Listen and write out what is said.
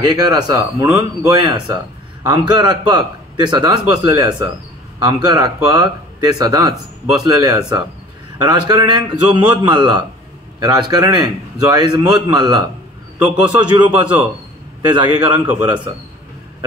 जागेकार आसा म्हणून गोंय आसा. आमकां राखपाक ते सदांच बसलेले आसा, आमकां राखपाक ते सदांच बसलेले आसा. राजकारण्यांक जो मत मारला, राजकारण्यांक जो आयज मत मारला तो कसो जिरोवपाचो ते जागेकारांक खबर आसा.